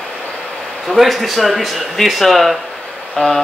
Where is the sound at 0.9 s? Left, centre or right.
Centre.